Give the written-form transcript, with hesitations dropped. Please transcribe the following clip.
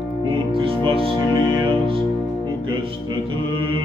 Ου της βασιλείας ουκ εστετέ.